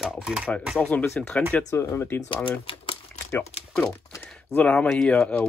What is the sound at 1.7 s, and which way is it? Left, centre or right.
Speech, left.